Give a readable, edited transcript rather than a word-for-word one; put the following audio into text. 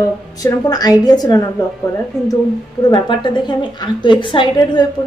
সেরকম কোনো আইডিয়া ছিল না ব্লগ করার, কিন্তু পুরো ব্যাপারটা দেখে আমি এত এক্সাইটেড হয়ে পড়ি।